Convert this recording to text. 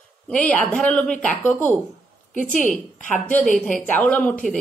ଏଇ ଆଧାର ଲୋଭୀ କାକକୁ କିଛି ଖାଦ୍ୟ ଦେଇଥାଏ, ଚାଉଳ ମୁଠି।